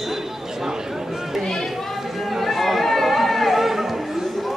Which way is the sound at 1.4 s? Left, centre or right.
Centre.